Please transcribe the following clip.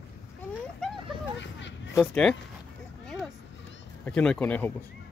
¿En dónde están los conejos? ¿Estás qué? Los conejos. Aquí no hay conejos, pues.